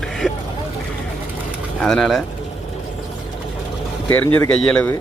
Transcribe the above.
அதனால் தெரிஞ்சது கையளவு.